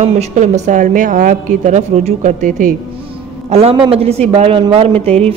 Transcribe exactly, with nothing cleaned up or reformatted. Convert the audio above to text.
मुश्किल मसाइल में आपकी तरफ रुजू करते थे। अल्लामा मजलिसी बहारुल अनवार में तहरीर।